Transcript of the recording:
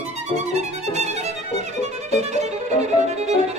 (no speech)